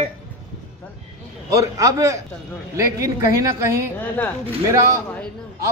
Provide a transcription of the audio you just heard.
और अब लेकिन कहीं ना कहीं मेरा।